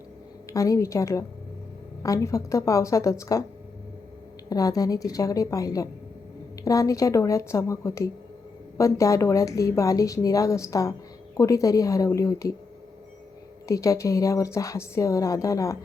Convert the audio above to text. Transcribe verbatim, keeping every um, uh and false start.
आणि विचारलं, "आणि फक्त पावसातच का?" राधाने तिच्याकडे पाहिलं. राणीच्या डोळ्यात चमक होती, पण त्या डोळ्यातली बालिश निरागसता कुठेतरी हरवली होती. तिच्या चेहऱ्यावरचं हास्य राधाला.